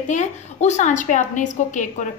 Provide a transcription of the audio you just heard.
हैं, उस आंच पे आपने इसको केक को रखना।